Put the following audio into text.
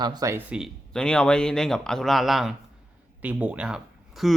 ครับใส่สี่ตัวนี้เอาไว้เล่นกับอาทูล่าล่าง ตีบุนะครับ คือ